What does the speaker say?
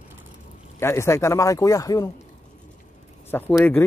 Yan, strike na naman kay kuya. Yun, oh. Sa kulay green.